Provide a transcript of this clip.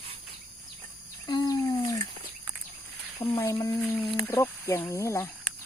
ทำไมมันรกอย่างนี้ล่ะ